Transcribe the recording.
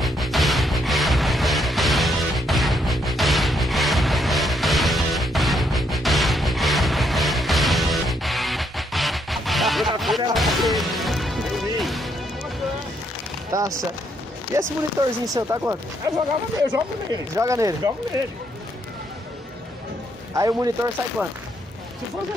Tá certo. E esse monitorzinho seu tá quanto? Eu jogava nele, eu jogo nele. Joga nele? Jogo nele. Aí o monitor sai quanto? Se fosse